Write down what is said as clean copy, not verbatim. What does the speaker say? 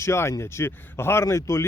Чи гарний то.